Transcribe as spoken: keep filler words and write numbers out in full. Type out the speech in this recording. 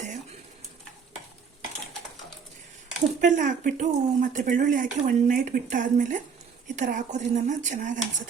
ಉಪ್ಪೆಲ್ಲ ಹಾಕ್ಬಿಟ್ಟು ಮತ್ತು ಬೆಳ್ಳುಳ್ಳಿ ಹಾಕಿ ಒನ್ ನೈಟ್ ಬಿಟ್ಟಾದಮೇಲೆ ಈ ಥರ ಹಾಕೋದ್ರಿಂದ ಚೆನ್ನಾಗಿ ಅನಿಸುತ್ತೆ.